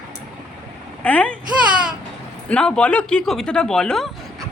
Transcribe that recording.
হ্যাঁ। হ্যাঁ। না, বলো, কি কবিতাটা বলো।